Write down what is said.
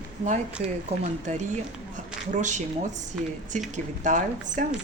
Лайки, коментарі, хороші емоції тільки вітаються.